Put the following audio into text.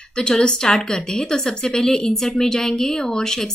तो चलो स्टार्ट करते हैं। तो सबसे पहले इंसर्ट में जाएंगे और शेप्स।